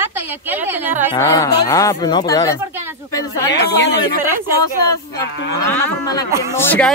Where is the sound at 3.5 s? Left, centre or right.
Left.